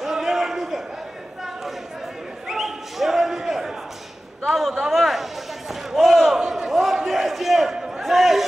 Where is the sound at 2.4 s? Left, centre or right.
Centre.